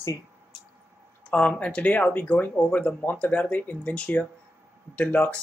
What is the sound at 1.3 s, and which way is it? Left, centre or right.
Speech, centre.